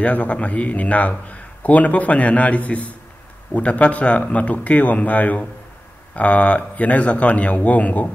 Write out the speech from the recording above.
Kama hii ni null. Kwa hiyo unapofanya analysis utapata matokeo ambayo yanaweza kawa ni ya uongo.